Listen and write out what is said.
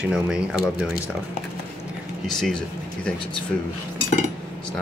You know me, I love doing stuff. He sees it. He thinks it's food. It's not.